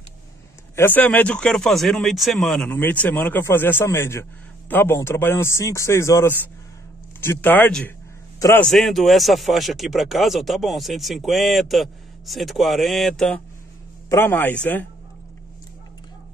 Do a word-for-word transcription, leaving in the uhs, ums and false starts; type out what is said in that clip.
Essa é a média que eu quero fazer no meio de semana. No meio de semana eu quero fazer essa média. Tá bom, trabalhando cinco, seis horas de tarde, trazendo essa faixa aqui pra casa, ó, tá bom, cento e cinquenta, cento e quarenta, pra mais, né?